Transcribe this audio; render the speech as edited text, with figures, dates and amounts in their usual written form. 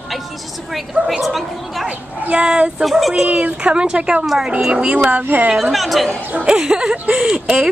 He's just a great, great spunky little guy. Yes, so please come and check out Marty. We love him. King of the mountain. A.